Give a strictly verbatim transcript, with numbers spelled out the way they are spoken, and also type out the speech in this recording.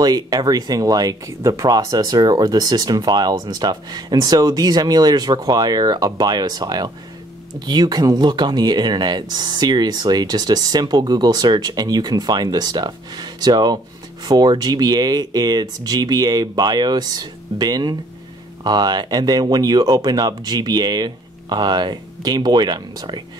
Everything like the processor or the system files and stuff. And so these emulators require a BIOS file. You can look on the internet, seriously, just a simple Google search and you can find this stuff. So for G B A, it's G B A BIOS bin, uh, and then when you open up G B A, uh, Game Boy, I'm sorry,